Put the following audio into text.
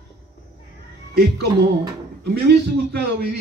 Es como, me hubiese gustado vivir.